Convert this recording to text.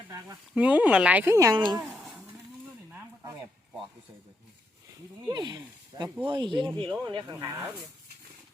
ยุงละหลายคือหยังนี่ เอาแม่ปอกกูใส่เบิด ก็พ่อเห็น ที่ลงเนี่ยข้างๆแล้วเนี่ย